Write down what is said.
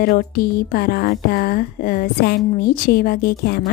රොටි, paratha, sandwich ඒ වගේ කෑමත්.